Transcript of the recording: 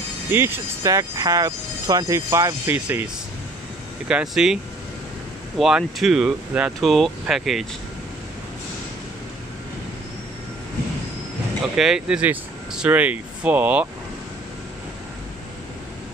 Each stack have 25 pieces. You can see 1, 2, there are two packages. Okay, this is 3, 4.